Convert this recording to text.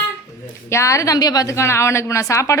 யாரும் தம்பியை பார்த்துக்கணும். அவனுக்கு நான் சாப்பாடு.